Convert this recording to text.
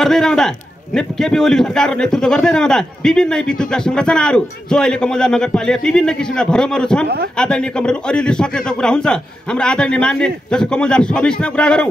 गर्दै रहँदा केपी ओली सरकार नेतृत्व गर्दै रहँदा विभिन्न विद्युतका संरचनाहरू जो अहिले कमलजार नगरपालिका विभिन्न किसिमका भरमहरू छन्। आदरणीय कमरहरू अलिअलि सक्रियता कुरा हुन्छ। हाम्रो आदरणीय मान्य जस्तो कमलजार सब कुरा गरौँ।